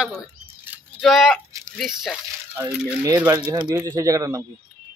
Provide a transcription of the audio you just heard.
জয়া বিশ্বাস। আর এই মেয়ের বাড়ি যেখানে বিয়ে হয়েছে সেই জায়গাটার নাম কি?